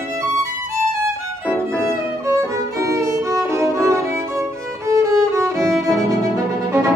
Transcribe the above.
(no speech)